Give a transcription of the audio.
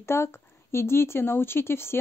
Итак, идите, научите все